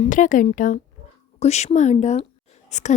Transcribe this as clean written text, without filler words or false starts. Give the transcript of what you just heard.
Chandraghanta, Kushmanda.